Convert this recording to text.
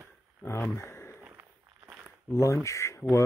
Lunch